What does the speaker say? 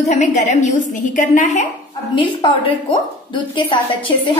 हमें गर्म यूज नहीं करना है। अब मिल्क पाउडर को दूध के साथ अच्छे से